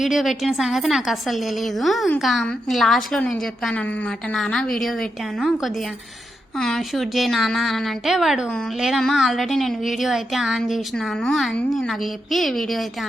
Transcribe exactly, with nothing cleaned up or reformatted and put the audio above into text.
Video పెట్టిన సంగతి నాకు అస్సలు తెలియదు. ఇంకా లాస్ట్లో నేను చెప్పాను అనమాట, నాన్న వీడియో పెట్టాను కొద్దిగా షూట్ చేయి నాన్న అని అంటే, వాడు లేదమ్మా ఆల్రెడీ నేను వీడియో అయితే ఆన్ చేసినాను అని నాకు చెప్పి వీడియో అయితే.